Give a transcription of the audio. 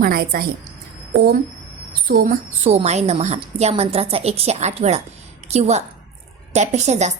म्हणायचं आहे. ओम सोम सोमाय नमः या मंत्राचा 108 वेळा किंवा त्यापेक्षा जास्त.